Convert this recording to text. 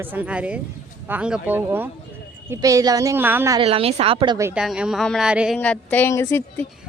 சொன்னார், வாங்க போவோம். இப்போ இதில் வந்து எங்கள் மாமனார் எல்லாமே சாப்பிட போயிட்டாங்க. எங்கள் மாமனார், எங்கள் அத்தை, எங்கள் சித்தி.